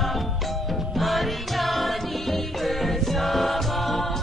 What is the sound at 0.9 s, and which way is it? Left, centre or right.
Music, centre.